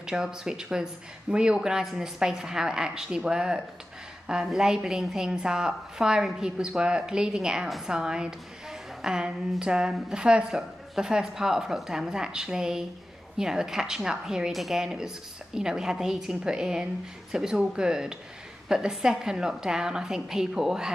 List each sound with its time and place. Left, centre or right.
0.0 s speech: centre